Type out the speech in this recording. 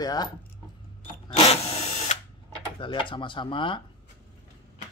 Ya. Nah, kita lihat sama-sama.